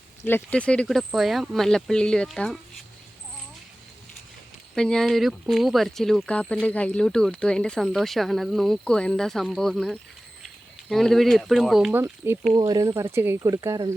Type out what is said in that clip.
Left സൈഡിൽ കൂടെ പോയാൽ മല്ലപ്പള്ളിയിലും എത്താം. അപ്പം ഞാനൊരു പൂ പറിച്ച് ലൂക്കാപ്പന്റെ കയ്യിലോട്ട് കൊടുത്തു. അതിന്റെ സന്തോഷമാണ്. അത് നോക്കുമോ എന്താ സംഭവം എന്ന്. ഞങ്ങളിതുവഴി എപ്പോഴും പോകുമ്പം ഈ പൂ ഓരോന്ന് പറിച്ച് കൈ കൊടുക്കാറുണ്ട്.